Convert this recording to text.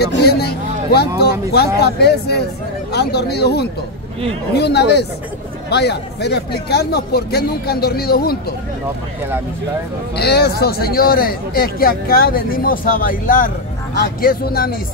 Tienen? ¿Cuántas veces han dormido juntos? Ni una vez. Vaya, pero explicarnos por qué nunca han dormido juntos. No, porque la amistad de nosotros. Eso, señores, es que acá venimos a bailar. Aquí es una amistad.